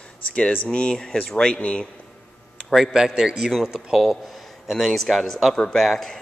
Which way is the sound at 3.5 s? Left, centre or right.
Centre.